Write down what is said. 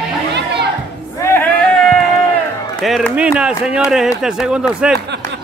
Termina, señores, este segundo set.